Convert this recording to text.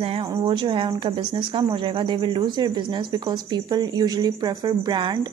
हैं वो जो है उनका बिजनेस कम हो जाएगा। They will lose their business because people usually prefer brand.